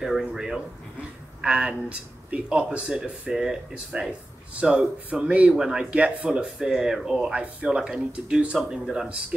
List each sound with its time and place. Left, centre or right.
0.0 s speech: centre